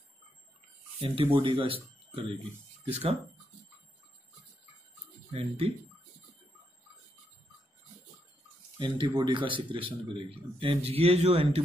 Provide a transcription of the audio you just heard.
Antibody का करेगी। किसका? एंटीबॉडी का सिक्रेशन करेगी। ये जो एंटी